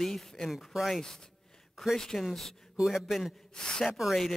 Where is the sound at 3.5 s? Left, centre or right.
Centre.